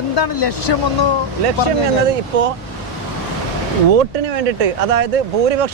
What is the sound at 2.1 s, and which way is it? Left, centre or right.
Speech, right.